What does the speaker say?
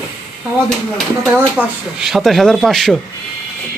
খাওয়া দিব 27,500। 27,500।